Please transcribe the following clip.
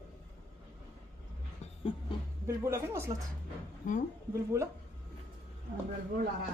بلبوله فين وصلت؟ بلبوله. البلبوله.